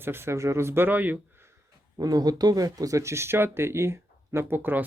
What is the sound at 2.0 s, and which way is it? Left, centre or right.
Speech, right.